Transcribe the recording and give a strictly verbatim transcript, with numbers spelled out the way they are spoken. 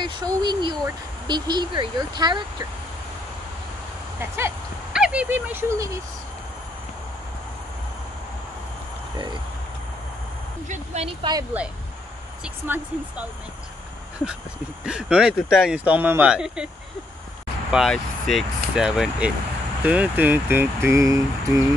Showing your behavior, your character. That's it. Hi, baby, my shoelace. Okay. one hundred twenty-five lei. Six months installment. No need to tell installment, but five, six, seven, eight. Two, two, two, two, two.